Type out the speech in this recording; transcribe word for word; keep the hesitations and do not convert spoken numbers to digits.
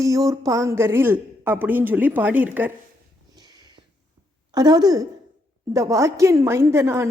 பாங்கரில் அப்படின்னு சொல்லி பாடியிருக்கார். அதாவது இந்த வாக்கின் மைந்தனான.